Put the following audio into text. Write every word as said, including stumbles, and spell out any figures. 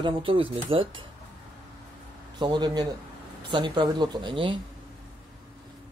Motoru zmizet. Samozřejmě psaný pravidlo to není.